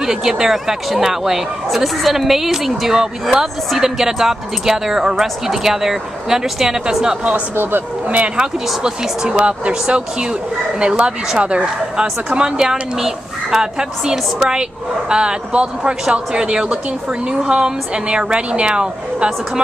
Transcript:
To give their affection that way. So this is an amazing duo. We love to see them get adopted together or rescued together. We understand if that's not possible, but man, how could you split these two up? They're so cute and they love each other. So come on down and meet Pepsi and Sprite at the Baldwin Park Shelter. They are looking for new homes and they are ready now. So come